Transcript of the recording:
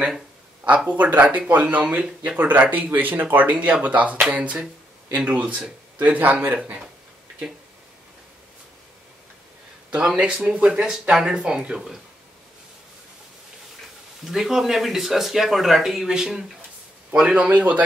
आपको quadratic polynomial या quadratic equation accordingly आप बता सकते हैं इनसे, इन रूल से, तो ये ध्यान में रखना है, ठीक है। तो हम नेक्स्ट मूव करते हैं स्टैंडर्ड फॉर्म के ऊपर। तो देखो हमने अभी डिस्कस किया quadratic equation polynomial होता।